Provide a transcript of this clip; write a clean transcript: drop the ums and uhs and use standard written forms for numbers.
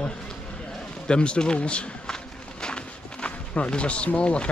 Them's the rules. Right, there's a smaller